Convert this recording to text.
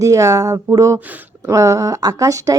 পুরো আকাশটাই।